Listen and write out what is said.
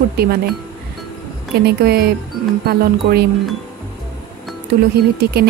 ফূৰ্তি, মানে কেনেকৈ পালন কৰিম, তুলসী ভেটি কেনে।